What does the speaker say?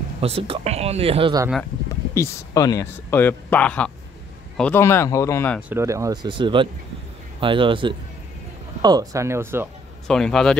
我是高列车长呢，112年12月8号，活动站16点24分，拍摄是2364寿宁发车。